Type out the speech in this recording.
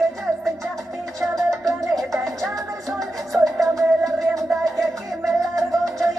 Ya está hincha, hincha del planeta, hincha del sol, suéltame la rienda que aquí me largo yo.